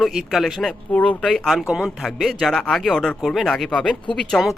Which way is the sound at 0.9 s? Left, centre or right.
Left.